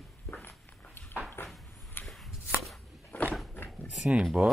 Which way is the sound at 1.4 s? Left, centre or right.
Left.